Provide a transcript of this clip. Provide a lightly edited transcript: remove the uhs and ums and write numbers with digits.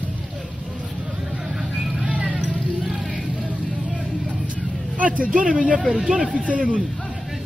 Ah cɛ, jɔn de bɛ ɲɛfɛ de? Jɔn de fixelen don nin?